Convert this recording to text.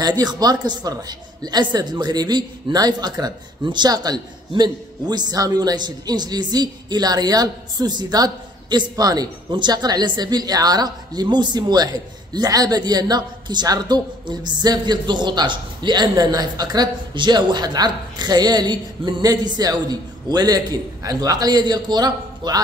هذه اخبار كتفرح. الأسد المغربي نايف اكرد انتقل من ويست هام يونايتد الإنجليزي إلى ريال سوسيداد الاسباني، وانتقل على سبيل الإعارة لموسم واحد. اللعابه ديالنا كيتعرضوا لبزاف ديال الضغوطات، لأن نايف اكرد جاه واحد العرض خيالي من نادي سعودي، ولكن عنده عقلية ديال الكره.